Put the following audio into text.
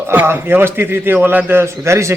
વ્યવસ્થિત રીતે ઓલાદ સુધારી શકીએ.